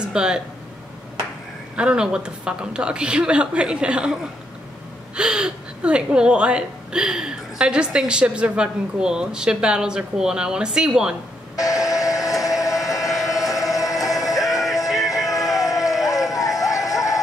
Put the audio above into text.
But I don't know what the fuck I'm talking about right now. Like, what? I just think ships are fucking cool. Ship battles are cool and I want to see one.